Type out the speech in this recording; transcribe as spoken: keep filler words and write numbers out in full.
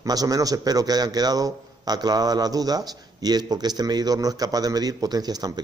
Más o menos espero que hayan quedado aclaradas las dudas, y es porque este medidor no es capaz de medir potencias tan pequeñas.